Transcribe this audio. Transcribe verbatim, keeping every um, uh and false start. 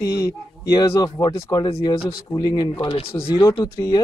Years of what is called as years of schooling in college. So zero to three years.